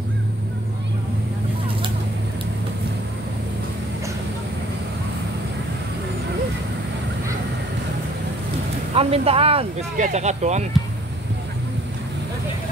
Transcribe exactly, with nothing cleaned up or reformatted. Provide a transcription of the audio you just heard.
An mintaan. Wis ki aja kadoan.